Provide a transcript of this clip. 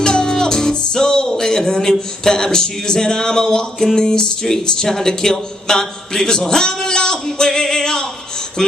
Soul in a new pair of shoes, and I'm a walking these streets trying to kill my blues. Well, I'm a long way off from